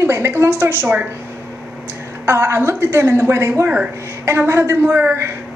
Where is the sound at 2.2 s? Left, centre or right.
Right.